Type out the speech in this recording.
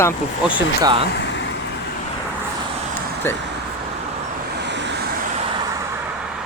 Ampów 8K. Cześć.